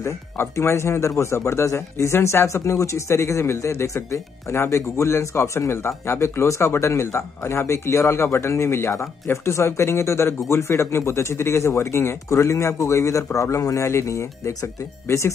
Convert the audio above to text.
Optimisation इधर बहुत जबरदस्त है। रिसेंट ऐप्स अपने कुछ इस तरीके से मिलते हैं, देख सकते हैं। और यहाँ पे गूगल लेंस का ऑप्शन मिलता, यहाँ पे क्लोज का बटन मिलता और यहाँ पे क्लियर ऑल का बटन भी मिल जाता। Left to swipe करेंगे तो इधर गूगल फीड अपनी बहुत अच्छी तरीके से वर्किंग है। स्क्रोलिंग में आपको कोई भी इधर प्रॉब्लम होने वाली नहीं है, देख सकते हैं। बेसिक।